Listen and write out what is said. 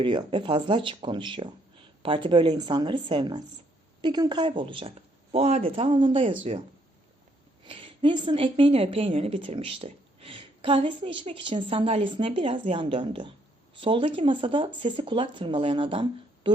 Görüyor ve fazla açık konuşuyor. Parti böyle insanları sevmez. Bir gün kaybolacak. Bu adeta alnında yazıyor. Winston ekmeğini ve peynirini bitirmişti. Kahvesini içmek için sandalyesine biraz yan döndü. Soldaki masada sesi kulak tırmalayan adam.